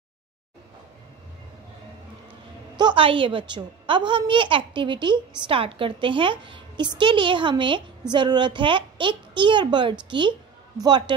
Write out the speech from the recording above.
तो आइए बच्चों, अब हम ये एक्टिविटी स्टार्ट करते हैं। इसके लिए हमें ज़रूरत है एक ईयरबड की, वाटर।